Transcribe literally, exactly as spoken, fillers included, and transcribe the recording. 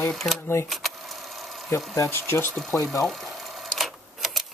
Apparently. Yep, that's just the play belt.